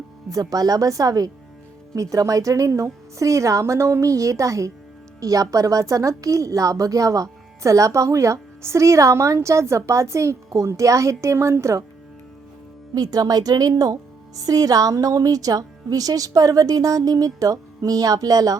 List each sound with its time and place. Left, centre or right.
0.3 s a woman's voice: right
12.9 s a woman's voice: right